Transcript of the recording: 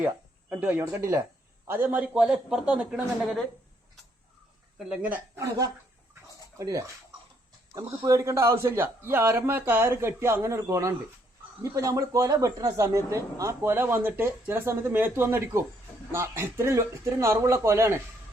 രണ്ട് കൈ കൊണ്ട് കണ്ടില്ലേ? അതേമാതിരി കൊല ഇപ്പുറത്താ നിൽക്കണമെന്നുണ്ടെങ്കിൽ കണ്ടില്ലേ, ഇങ്ങനെ ഇതാ, കണ്ടില്ലേ? നമുക്ക് പേടിക്കേണ്ട ആവശ്യമില്ല. ഈ അരമ കയറ് കെട്ടി അങ്ങനെ ഒരു ഗുണമുണ്ട്. ഇനിയിപ്പോൾ നമ്മൾ കൊല വെട്ടണ സമയത്ത് ആ കൊല വന്നിട്ട് ചില സമയത്ത് മേത്ത് വന്നടിക്കും. ഇത്രയും നറിവുള്ള കൊലയാണ്.